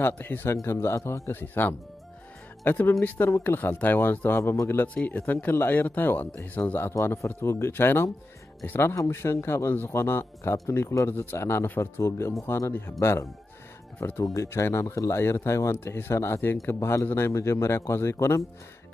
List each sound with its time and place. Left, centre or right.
0.0 s speech: left